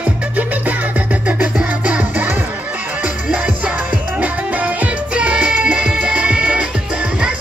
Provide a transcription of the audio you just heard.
Give me da da da da da da da. Not shy, 난 매일.